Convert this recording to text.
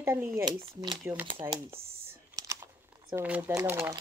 Talia is medium size. So, dalawa.